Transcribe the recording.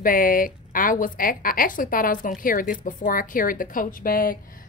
Bag. I actually thought I was going to carry this before I carried the Coach bag.